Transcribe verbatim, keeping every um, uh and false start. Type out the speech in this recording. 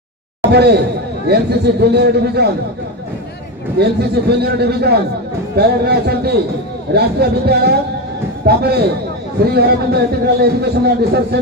ତାପରେ N C C junior division, N C C junior division ପ୍ୟାରେଡରେ ଅଛନ୍ତି ରାଷ୍ଟ୍ରୀୟ ବିଦ୍ୟାଳୟ। ତାପରେ Shri Arvind integral educational research.